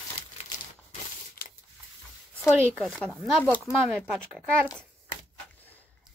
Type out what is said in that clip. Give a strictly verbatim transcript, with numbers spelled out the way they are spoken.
Folijkę odkładam na bok. Mamy paczkę kart.